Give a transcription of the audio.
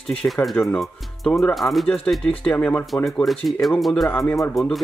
শেখার জন্য। তো বন্ধুরা, আমি জাস্ট এই ট্রিক্সটি আমি আমার ফোনে করেছি এবং বন্ধুরা আমি আমার বন্ধুকে